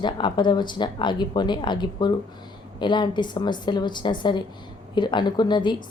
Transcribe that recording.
ఆపద వచ్చినా ఆగిపోనే ఆగిపోరు. ఎలాంటి సమస్యలు వచ్చినా సరే మీరు అనుకున్నది.